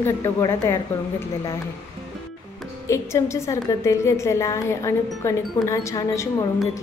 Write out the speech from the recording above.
घट्ट गोळा तयार करून घेतलेला आहे. 1 चमचेसारखं तेल घेतलेलं आहे आणि कणिक पुन्हा छान अशी मळून घेतली.